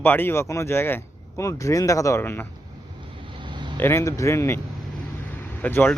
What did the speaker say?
বাড়ি বা কোনো জায়গায় কোনো ড্রেন দেখাতে পারবেন না, এখানে কিন্তু ড্রেন নেই। জলটা।